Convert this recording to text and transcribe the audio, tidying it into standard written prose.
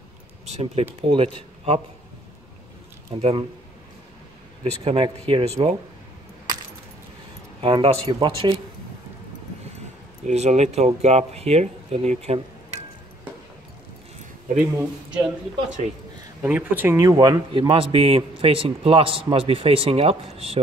Simply pull it up and then disconnect here as well. And that's your battery. There's a little gap here, then you can remove gently battery. When you're putting new one, it must be facing plus, must be facing up. So.